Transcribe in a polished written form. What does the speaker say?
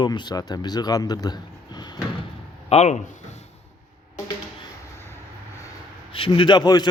Olmuş zaten, bizi kandırdı. Al onu. Şimdi depoyu.